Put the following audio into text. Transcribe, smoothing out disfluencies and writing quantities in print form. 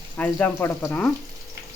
அதுதான் போட போகிறோம்.